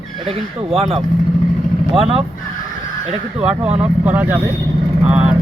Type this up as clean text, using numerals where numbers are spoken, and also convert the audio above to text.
এটা কিন্তু one of, one of, এটা কিন্তু auto on of করা যাবে। আর